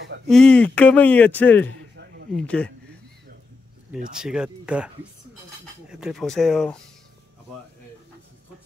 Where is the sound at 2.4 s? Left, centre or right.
Centre.